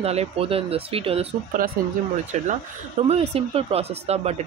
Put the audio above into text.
இருந்தாலே போதும், இந்த ஸ்வீட் வந்து சூப்பராக செஞ்சு முடிச்சிடலாம். ரொம்பவே சிம்பிள் ப்ராசஸ் தான். பட்.